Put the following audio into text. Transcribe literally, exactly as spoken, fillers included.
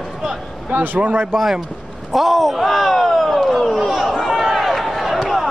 Just run right by him. Oh! Oh!